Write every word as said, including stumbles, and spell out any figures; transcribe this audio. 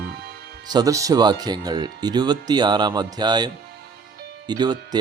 സദൃശവാക്യങ്ങൾ ഇരുപത്തിയാറാം അധ്യായം ഇരുപത്തി.